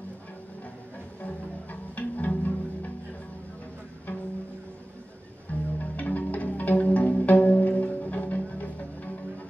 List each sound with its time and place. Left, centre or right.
1.2 s music: left
5.5 s music: left